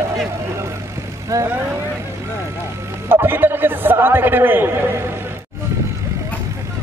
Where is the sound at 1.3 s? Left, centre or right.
Right.